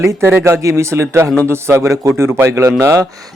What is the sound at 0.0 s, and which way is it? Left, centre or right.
A man's voice, right.